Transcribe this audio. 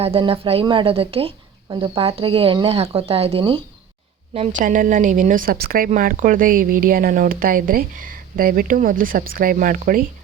ಅದನ್ನು ಫ್ರೈ ಮಾಡೋದಕ್ಕೆ ಒಂದು ಪಾತ್ರೆಗೆ ಎಣ್ಣೆ ಹಾಕೋತಾ ಇದ್ದೀನಿ. ನಮ್ಮ ಚಾನೆಲ್ನ ನೀವಿನ್ನೂ ಸಬ್ಸ್ಕ್ರೈಬ್ ಮಾಡ್ಕೊಳ್ಳದೆ ಈ ವಿಡಿಯೋನ ನೋಡ್ತಾ ಇದ್ದರೆ ದಯವಿಟ್ಟು ಮೊದಲು ಸಬ್ಸ್ಕ್ರೈಬ್ ಮಾಡ್ಕೊಳ್ಳಿ.